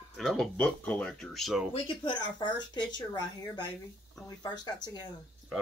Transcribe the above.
And I'm a book collector, so. We could put our first picture right here, baby, when we first got together.